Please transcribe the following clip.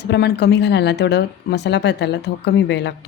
प्रमाण कमी घालायला तेवढं मसाला परतायला थोडं कमी वेळ लागतो.